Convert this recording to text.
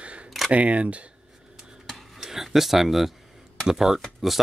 And this time the